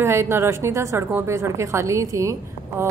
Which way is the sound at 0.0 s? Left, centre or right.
Right.